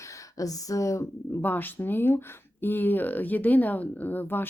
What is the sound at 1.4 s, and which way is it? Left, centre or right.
Speech, left.